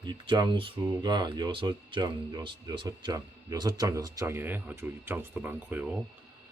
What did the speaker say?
입장수가 6장, 6장, 6장, 6장에 아주 입장수도 많고요.